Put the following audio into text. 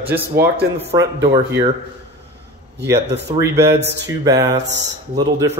Just walked in the front door here. You got the 3 beds, 2 baths, little different.